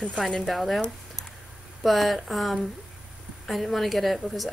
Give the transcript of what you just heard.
Can find in Valdale, but I didn't want to get it because